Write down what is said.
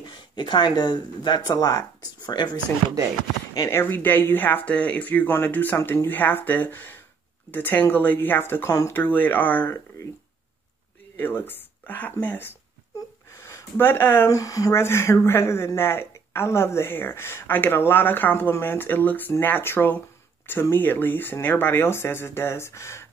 It kind of, that's a lot for every single day. And every day you have to, if you're going to do something, you have to detangle it, you have to comb through it, or it looks a hot mess. But rather than that, I love the hair. I get a lot of compliments. It looks natural to me, at least, and everybody else says it does.